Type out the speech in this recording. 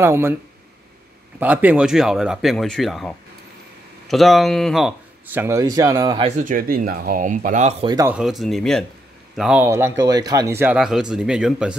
那我们把它变回去好了啦，变回去了哈。就这样哈，想了一下呢，还是决定了哈，我们把它回到盒子里面，然后让各位看一下它盒子里面原本是。